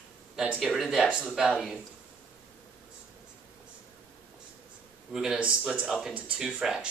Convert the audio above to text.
Now to get rid of the absolute value, we're going to split it up into two fractions.